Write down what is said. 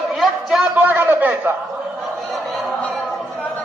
एक चहा दोघांना प्यायचा.